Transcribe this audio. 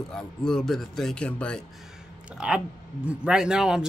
a little bit of thinking, but right now I'm